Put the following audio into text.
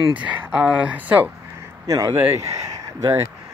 And so, you know, they